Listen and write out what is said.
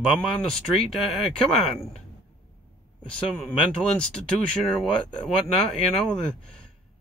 Bum on the street? Come on. Some mental institution or whatnot, you know.